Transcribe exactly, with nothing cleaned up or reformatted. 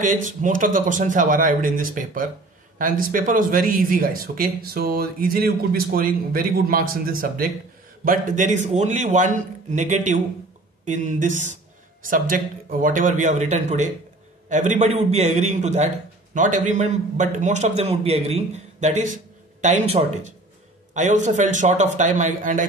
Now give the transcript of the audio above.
Most of the questions have arrived in this paper, and this paper was very easy, guys. Okay, so easily you could be scoring very good marks in this subject, but there is only one negative in this subject, whatever we have written today. Everybody would be agreeing to that. Not everyone, but most of them would be agreeing. That is time shortage. I also felt short of time, I, and I